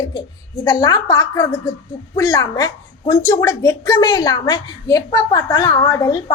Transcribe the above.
இருக்கு. இதெல்லாம் பார்க்கறதுக்கு துப்பு இல்லாம, கொஞ்சம் கூட வெக்கமே இல்லாம எப்ப பார்த்தாலும் ஆடல்.